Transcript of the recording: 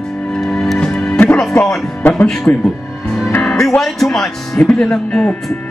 People of God, Vanhu va Xikwembu, we worry too much. Hi vilela ngopfu.